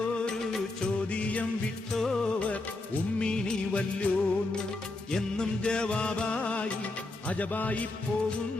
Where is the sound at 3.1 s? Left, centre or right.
Left.